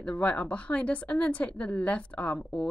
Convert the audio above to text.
The right arm behind us, and then take the left arm all